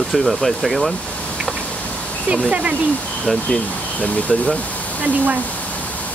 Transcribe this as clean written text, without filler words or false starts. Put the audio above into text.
3.5. Second one? 6, 17. 17 centimeter. This one? 21.